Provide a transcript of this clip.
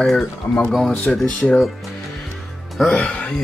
I'm gonna go and set this shit up. Yeah.